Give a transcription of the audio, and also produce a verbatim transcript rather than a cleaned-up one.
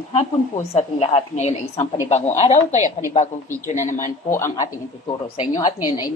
Hapon po sa ating lahat. Ngayon ay isang panibagong araw, kaya panibagong video na naman po ang ating ituturo sa inyo. At ngayon ay